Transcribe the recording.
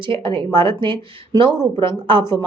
છે અને ઇમારતને નવો રૂપરંગ આપવામાં.